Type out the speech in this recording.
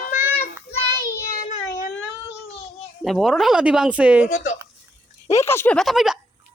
না, বড় ঢালা দি ভাঙছে। এই কাশবে ব্যথা পাইবা।